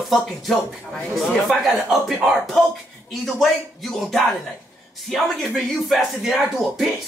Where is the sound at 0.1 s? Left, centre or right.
Centre.